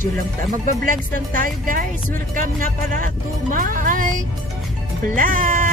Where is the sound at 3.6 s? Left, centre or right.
Right.